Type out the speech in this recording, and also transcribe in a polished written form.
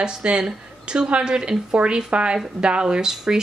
Less than $245 free